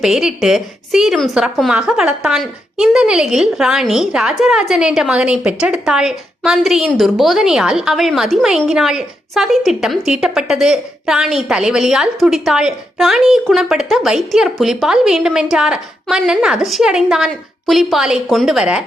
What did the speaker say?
பெயரிட்டு சீரும் சிறப்புமாக வளர்த்தான். இந்த நிலையில் ராணி ராஜராஜன் என்ற மகனை பெற்றெடுத்தாள். மந்திரியின் துர்போதனையால் அவள் மதிமயங்கினாள். சதி திட்டம் தீட்டப்பட்டது. ராணி தலைவலியால் துடித்தாள். ராணியை குணப்படுத்த வைத்தியர் புலிப்பால் வேண்டுமென்றார். மன்னன் அதிர்ச்சி அடைந்தான். புலிப்பாலை கொண்டு வர